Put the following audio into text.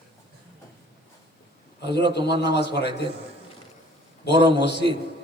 হযরত ওমর নামাজ পড়াইতেন, বড় মসজিদ।